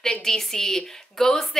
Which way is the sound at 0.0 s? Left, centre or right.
Centre.